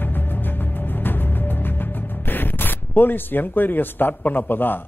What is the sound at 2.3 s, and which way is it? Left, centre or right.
Speech, left.